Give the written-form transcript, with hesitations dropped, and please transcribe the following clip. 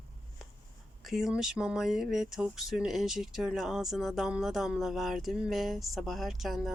Kıyılmış mamayı ve tavuk suyunu enjektörle ağzına damla damla verdim ve sabah erkenden.